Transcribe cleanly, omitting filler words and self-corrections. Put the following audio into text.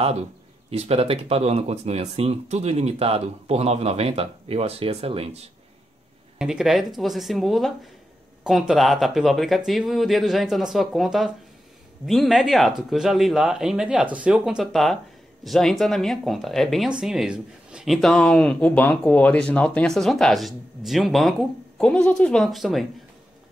E espero até que para o ano continue assim, tudo ilimitado por R$ 9,90, eu achei excelente. De crédito, você simula, contrata pelo aplicativo e o dinheiro já entra na sua conta de imediato, que eu já li lá, é imediato. Se eu contratar, já entra na minha conta. É bem assim mesmo. Então, o banco original tem essas vantagens de um banco, como os outros bancos também.